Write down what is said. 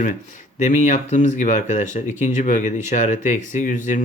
Demin yaptığımız gibi arkadaşlar ikinci bölgede işareti eksi 120.